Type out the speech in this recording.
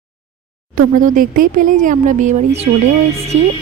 তোমরা তো দেখতেই পেলে যে আমরা বিয়েবাড়ি চলেও এসেছি।